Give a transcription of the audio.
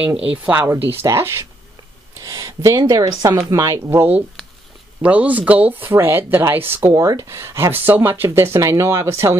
A flower destash. Then there is some of my rose gold thread that I scored. I have so much of this, and I know I was telling